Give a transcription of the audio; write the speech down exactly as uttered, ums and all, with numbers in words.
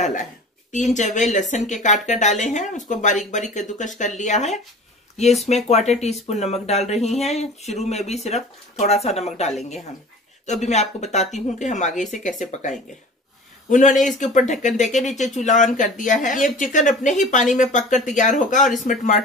डाला है। तीन जवे लहसुन के काट कर डाले हैं, उसको बारीक बारीक कद्दूकश कर लिया है। ये इसमें क्वार्टर टीस्पून नमक डाल रही हैं। शुरू में भी सिर्फ थोड़ा सा नमक डालेंगे हम। तो अभी मैं आपको बताती हूँ कि हम आगे इसे कैसे पकाएंगे। उन्होंने इसके ऊपर ढक्कन देके नीचे चूल्हा ऑन कर दिया है। ये चिकन अपने ही पानी में पककर तैयार होगा और इसमें टमाटर।